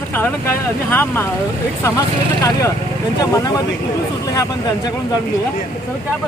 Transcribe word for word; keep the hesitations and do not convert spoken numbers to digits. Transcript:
कारण काय आणि हा मा- एक समाजसेवेचं कार्य त्यांच्या मनामध्ये कुठून सुचलं हे आपण त्यांच्याकडून जाणून घेऊया. सर, क्या?